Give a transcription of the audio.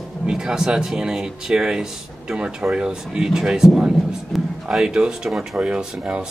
Mi casa tiene tres dormitorios y tres baños. Hay dos dormitorios en el